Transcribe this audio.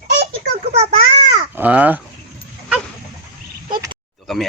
Eh, ikaw ko baba. Ah? Ito kami.